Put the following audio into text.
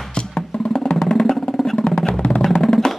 (no speech)